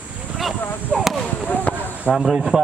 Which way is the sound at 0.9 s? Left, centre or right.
Centre.